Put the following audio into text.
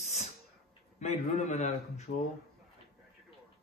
Made Runeman out of control.